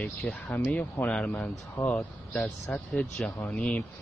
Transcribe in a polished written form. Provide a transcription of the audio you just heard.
که همه هنرمندها در سطح جهانی.